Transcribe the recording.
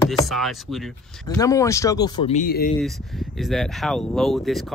This side splitter. The number one struggle for me is that how low this car.